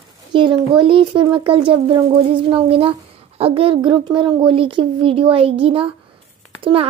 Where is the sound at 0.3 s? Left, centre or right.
Centre.